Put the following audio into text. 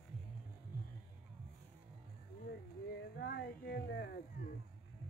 ये गेंदा এখানে আছে।